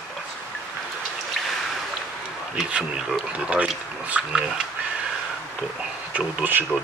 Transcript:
ます。いい墨が出てきてますね。で、ちょうど白。